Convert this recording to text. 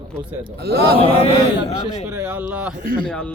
পৌঁছে দাও। বিশেষ করে আল্লাহ এখানে আল্লাহ।